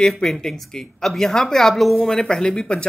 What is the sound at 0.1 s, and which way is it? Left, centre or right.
A woman's voice, centre.